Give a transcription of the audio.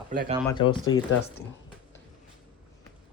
आपल्या कामाच्या वस्तू इथं असतील.